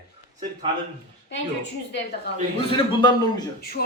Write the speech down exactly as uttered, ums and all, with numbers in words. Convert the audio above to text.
Sen tanem. Bence üçünüz de evde kalın. Bu senin bundan olmayacak. Şu.